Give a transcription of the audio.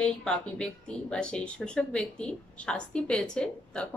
পাপী ব্যক্তি বা সেই শোষক ব্যক্তি শাস্তি পেয়েছে, তখন।